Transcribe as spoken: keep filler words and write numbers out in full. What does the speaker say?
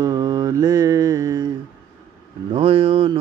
জলে নয়ন।